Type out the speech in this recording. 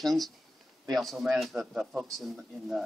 They also manage the folks in the